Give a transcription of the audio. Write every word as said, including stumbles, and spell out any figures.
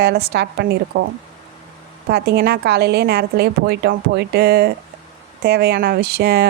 வேலை ஸ்டார்ட் பண்ணியிருக்கோம். பார்த்திங்கன்னா காலையிலேயே நேரத்துலேயே போயிட்டோம். போயிட்டு தேவையான விஷயம்.